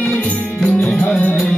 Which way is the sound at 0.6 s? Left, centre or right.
Centre.